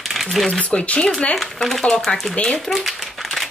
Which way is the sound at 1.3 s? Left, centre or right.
Centre.